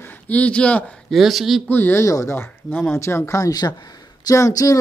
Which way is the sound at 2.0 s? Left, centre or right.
Left.